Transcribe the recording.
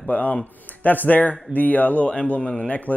But that's there, the little emblem and the necklace.